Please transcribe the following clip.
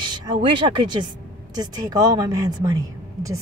I wish I could just take all my man's money. Just